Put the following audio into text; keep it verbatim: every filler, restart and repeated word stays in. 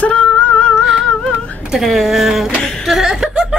Ta-da! Ta-da!